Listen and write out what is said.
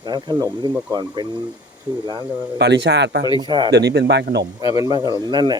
ร้านขนมที่เมื่อก่อนเป็นชื่อร้านอะไร ปาริชาติป่ะ ปริชาติ เดี๋ยวนี้เป็นบ้านขนม เป็นบ้านขนมนั่นแหละ